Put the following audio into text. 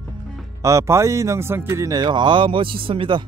아, 바위 능선길이네요. 아, 멋있습니다.